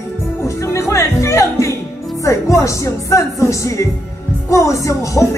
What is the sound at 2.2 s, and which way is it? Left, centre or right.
Speech, left.